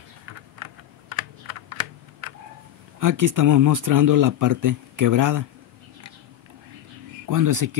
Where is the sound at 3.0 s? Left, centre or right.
Right.